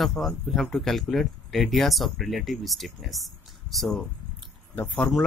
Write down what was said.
Of all, we have to calculate radius of relative stiffness. So the formula